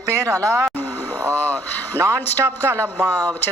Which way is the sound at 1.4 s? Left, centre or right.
Left.